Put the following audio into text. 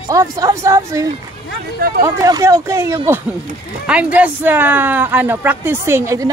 Ops, ops, ops. Okay. You go. I'm just practicing. I did.